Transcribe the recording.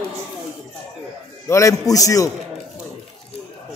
Don't let him push you.